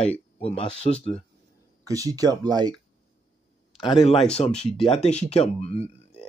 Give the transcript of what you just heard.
With my sister, because she kept like, I didn't like something she did. I think she kept.